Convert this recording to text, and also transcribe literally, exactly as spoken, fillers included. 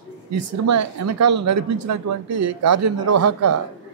ఈ సినిమా వెనకాల నడిపించినటువంటి కార్యనిర్వాహక.